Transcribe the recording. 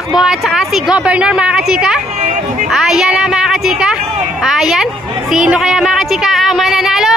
At saka si Governor, mga kachika. Ayan na, mga kachika. Ayan. Sino kaya, mga kachika, ang mananalo?